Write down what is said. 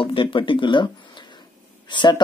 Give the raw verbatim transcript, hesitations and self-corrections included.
Of that particular set.